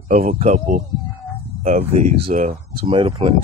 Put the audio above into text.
of a couple of these tomato plants.